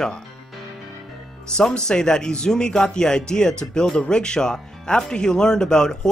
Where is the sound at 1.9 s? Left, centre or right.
Centre.